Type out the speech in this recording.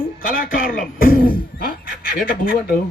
కళాకారులం. ఏంటో భూ అంటావు?